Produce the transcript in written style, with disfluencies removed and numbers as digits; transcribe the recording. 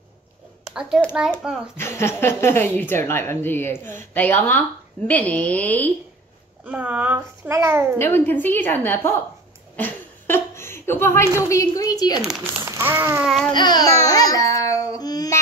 I don't like marshmallows. You don't like them, do you? Yeah. They are mini marshmallows. No one can see you down there, Pop. You're behind all the ingredients. Oh, hello.